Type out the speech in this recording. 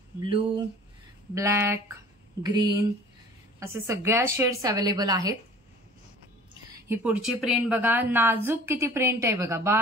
Blue, black, green असे सगळ्या shades available आहेत. ही पुढची प्रिंट बघा, नाजूक किती प्रिंट आहे बघा.